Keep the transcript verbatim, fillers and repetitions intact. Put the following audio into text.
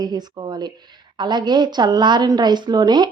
తీసేసుకోవాలి. అలాగే చల్లారిన రైస్లోనే.